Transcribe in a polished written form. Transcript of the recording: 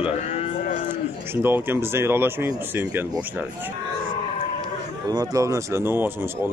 Shundoq ekan, bizdan yiroqlashmang, biz syomkani boshladik. Hurmatli obunachilar, novvosimiz.